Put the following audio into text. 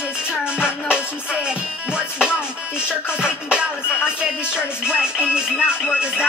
Just turned my nose. She said, "What's wrong? This shirt costs $50." I said, "This shirt is whack and it's not worth a dollar."